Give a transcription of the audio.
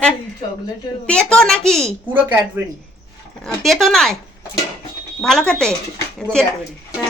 তেতো নাকি? পুরো ক্যাডবেরি। তেতো নয়, ভালো খেতে। পুরো ক্যাডবেরি।